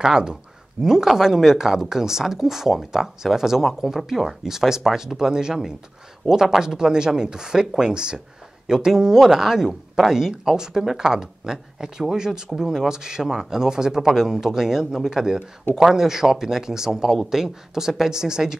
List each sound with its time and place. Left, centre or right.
0.0 s speech: centre